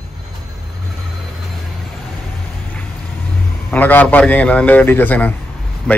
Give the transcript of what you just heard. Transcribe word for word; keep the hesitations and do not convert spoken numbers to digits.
നമ്മുടെ car parking എങ്ങനെ, അതിന്റെ ഡീറ്റെയിൽസ് എങ്ങനെ?